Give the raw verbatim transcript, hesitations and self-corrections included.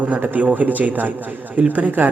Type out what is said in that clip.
നടത്തി ഓഹരി ചെയ്താൽ വിൽപ്പനക്കാരൻ.